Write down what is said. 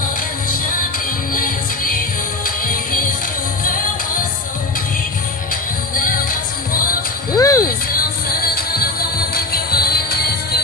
Woo!